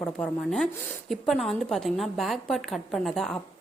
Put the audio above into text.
போட போகிறோமான்னு. இப்போ நான் வந்து பார்த்தீங்கன்னா back part cut பண்ணதை.